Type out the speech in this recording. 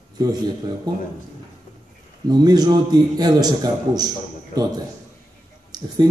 Και όχι για το εγώ, νομίζω ότι έδωσε καρπούς τότε. Ευθύνη.